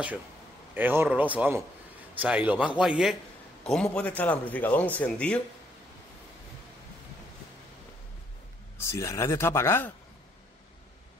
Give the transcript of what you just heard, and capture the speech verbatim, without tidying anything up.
Es horroroso, vamos. O sea, y lo más guay es, ¿cómo puede estar el amplificador encendido si la radio está apagada?